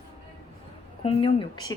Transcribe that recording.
공용 욕실.